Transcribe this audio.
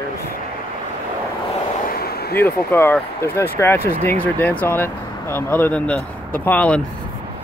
Beautiful car. There's no scratches, dings, or dents on it, other than the pollen.